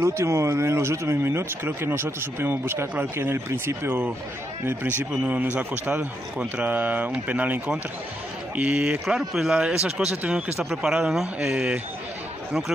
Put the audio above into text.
En los últimos minutos creo que nosotros supimos buscar, claro que en el principio no nos ha costado contra un penal en contra. Y claro, pues esas cosas tenemos que estar preparados, ¿no? No creo.